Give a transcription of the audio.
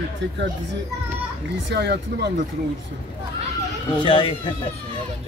Tekrar dizi lise hayatını mı anlatır olursa? Hikaye.